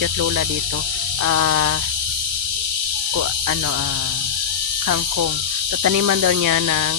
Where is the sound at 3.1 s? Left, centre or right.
Right.